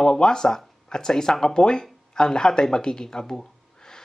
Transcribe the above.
Mawawasak at sa isang apoy, ang lahat ay magiging abo.